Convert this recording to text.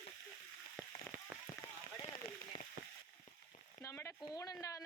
നമ്മുടെ കൂണുണ്ടാകുന്ന.